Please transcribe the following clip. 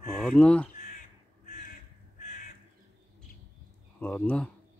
Ладно. Ладно.